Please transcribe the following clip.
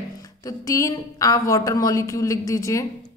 तो 3 आप water molecule लिख दीजिए।